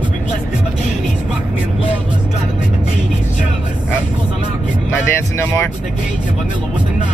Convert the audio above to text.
Less than bikinis, rock men lovers, driving Lamborghinis. Jealous. Oh. Not dancing no more?